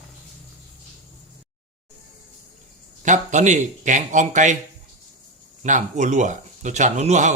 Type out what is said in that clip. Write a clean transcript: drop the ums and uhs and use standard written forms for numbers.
ครับตอนนี้แกงอ่อมไก่ น้ำอ้วนรั่วรสชาตินัวๆเฮา